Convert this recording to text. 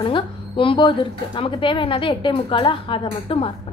பண்ணுங்கள். 9 இருக்குது. நமக்கு தேவை என்னது 8.75, அதை மட்டும் மார்க் பண்ணுங்க.